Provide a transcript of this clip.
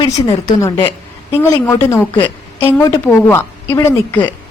പിടിച്ച് നിർത്തുന്നുണ്ട്. നിങ്ങൾ ഇങ്ങോട്ട് നോക്ക്, എങ്ങോട്ട് പോകുക, ഇവിടെ നിക്ക്.